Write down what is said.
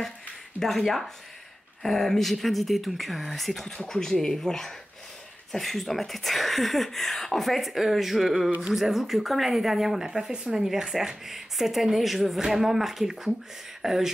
d'Aria. Mais j'ai plein d'idées, donc c'est trop trop cool. Voilà, ça fuse dans ma tête. En fait, je vous avoue que comme l'année dernière, on n'a pas fait son anniversaire. Cette année, je veux vraiment marquer le coup. Je